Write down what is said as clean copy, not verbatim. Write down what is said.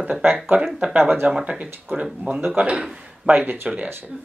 Pack করেন, তারপর আবার জামাটাকে ঠিক করে বন্ধ করেন, বাইরে চলে আসেন।